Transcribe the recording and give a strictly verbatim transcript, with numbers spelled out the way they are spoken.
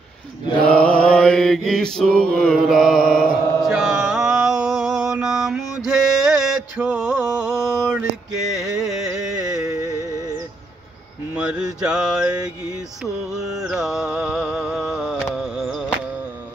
जाएगी सुगरा। जाओ ना मुझे छोड़ के, मर जाएगी सुगरा।